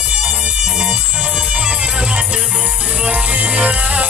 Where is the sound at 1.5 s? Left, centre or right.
Right.